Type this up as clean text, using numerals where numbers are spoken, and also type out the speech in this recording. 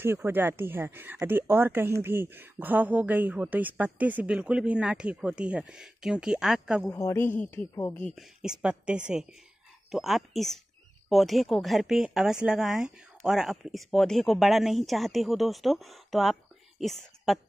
ठीक हो जाती है। यदि और कहीं भी घाव हो गई हो तो इस पत्ते से बिल्कुल भी ना ठीक होती है, क्योंकि आग का गुहौरी ही ठीक होगी इस पत्ते से। तो आप इस पौधे को घर पे अवश्य लगाएं। और आप इस पौधे को बड़ा नहीं चाहते हो दोस्तों तो आप इस पत्ते।